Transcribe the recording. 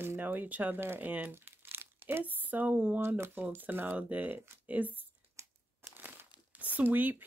Know each other, and it's so wonderful to know that it's sweet.